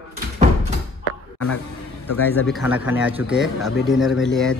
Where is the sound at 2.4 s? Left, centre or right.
Centre.